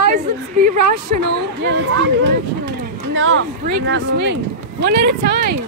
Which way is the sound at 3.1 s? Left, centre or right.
Right.